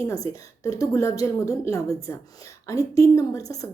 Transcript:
असेल तर तो गुलाबजलमधून लावत जा. आणि 3 नंबरचा.